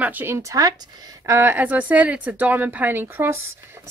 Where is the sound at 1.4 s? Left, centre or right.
Right.